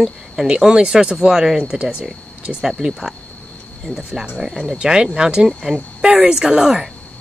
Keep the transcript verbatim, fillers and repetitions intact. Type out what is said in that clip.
And the only source of water in the desert, which is that blue pot. And the flower, and a giant mountain, and berries galore!